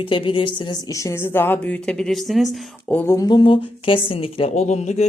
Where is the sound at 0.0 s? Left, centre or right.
Left.